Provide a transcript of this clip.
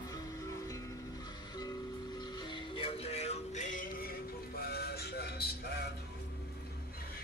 E até o tempo passa arrastado.